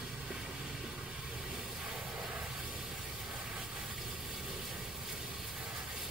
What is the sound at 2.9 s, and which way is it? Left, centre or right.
Vehicle, centre.